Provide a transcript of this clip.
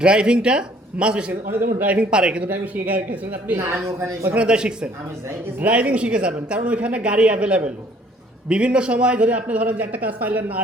ড্রাইভিংটা must বেশি। অনেক যেমন ড্রাইভিং পারে, কিন্তু ড্রাইভিং শিখে গেছেন আপনি? না, আমি ওখানে ওখানে যাই শিখছেন। আমি যাই গেছি। ড্রাইভিং শিখে যাবেন, কারণ ওইখানে গাড়ি অ্যাভেলেবেল। বিভিন্ন সময় ধরে আপনি ধরেন যে একটা কাজ পাইলেন না।